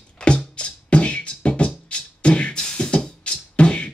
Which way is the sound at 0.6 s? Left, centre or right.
Left.